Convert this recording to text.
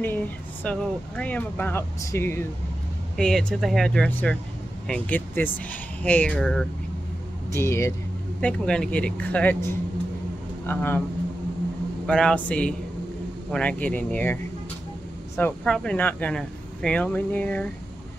So I am about to head to the hairdresser and get this hair did. I think I'm going to get it cut, but I'll see when I get in there. So probably not gonna film in there.